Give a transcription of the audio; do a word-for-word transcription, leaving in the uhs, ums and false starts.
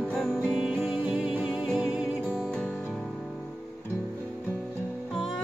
Kami.